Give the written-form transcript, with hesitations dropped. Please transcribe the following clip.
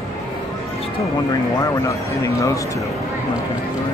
Still wondering why we're not getting those two.